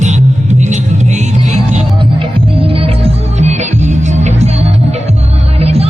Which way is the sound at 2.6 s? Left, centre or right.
Right.